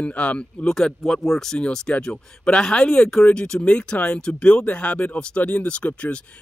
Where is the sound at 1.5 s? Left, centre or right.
Centre.